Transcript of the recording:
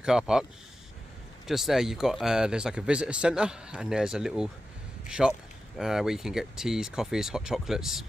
Car park. Just there you've got, there's like a visitor centre and there's a little shop where you can get teas, coffees, hot chocolates.